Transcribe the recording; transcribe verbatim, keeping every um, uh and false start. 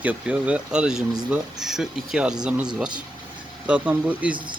Yapıyor ve aracımızda şu iki arızamız var. Zaten bu iz.